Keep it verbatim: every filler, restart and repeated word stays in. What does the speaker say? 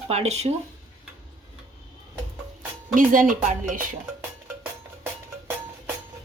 પાડશું, બીજાની પાડ લેશું.